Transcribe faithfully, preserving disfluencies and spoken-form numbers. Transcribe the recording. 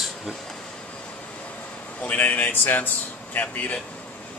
Only ninety-nine cents. Can't beat it.